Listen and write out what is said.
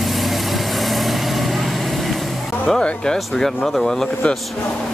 Alright guys, we got another one. Look at this.